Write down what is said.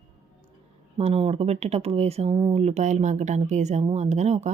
మనం ఉడకబెట్టేటప్పుడు వేసాము, ఉల్లిపాయలు మగ్గడానికి వేసాము, అందుకని ఒక